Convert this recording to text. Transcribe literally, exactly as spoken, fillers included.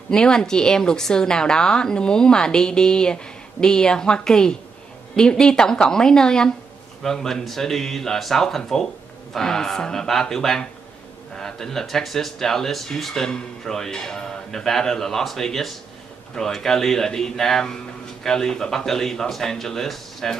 Nếu anh chị em luật sư nào đó muốn mà đi đi đi Hoa Kỳ, đi đi tổng cộng mấy nơi anh? Vâng, mình sẽ đi là sáu thành phố và À, sáu. Là ba tiểu bang. À, tỉnh là Texas, Dallas, Houston, rồi uh, Nevada là Las Vegas, rồi Cali là đi Nam Cali và Bắc Cali, Los Angeles, San.